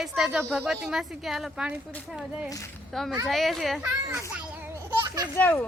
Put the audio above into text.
તો જો ભગવતી માસી કે હાલો પાણીપુરી ખાવા જઈએ, તો અમે જઈએ છીએ. કે જવું?